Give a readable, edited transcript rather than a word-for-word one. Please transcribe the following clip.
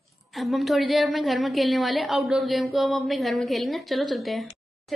अब हम थोड़ी देर अपने घर में खेलने वाले आउटडोर गेम को हम अपने घर में खेलेंगे। चलो चलते हैं।